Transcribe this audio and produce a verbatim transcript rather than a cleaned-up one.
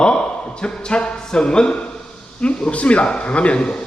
접착성은 음? 없습니다. 강함이 아니고.